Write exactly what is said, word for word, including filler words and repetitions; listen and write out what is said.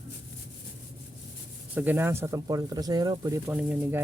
Sa ganahan sa atong four three zero, pwede po ninyo ni.